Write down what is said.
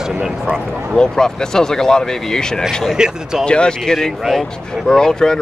And then profit. Low profit. That sounds like a lot of aviation, actually. Yeah, it's all aviation, Just kidding, right? Folks. We're all trying to